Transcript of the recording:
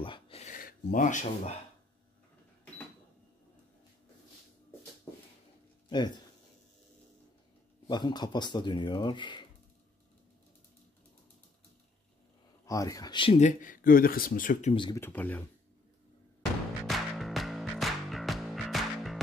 Maşallah. Evet. Bakın kapas da dönüyor. Harika. Şimdi gövde kısmını söktüğümüz gibi toparlayalım.